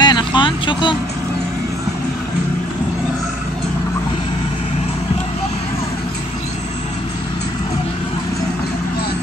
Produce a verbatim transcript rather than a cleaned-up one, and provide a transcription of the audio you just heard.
נכון, צ'וקו?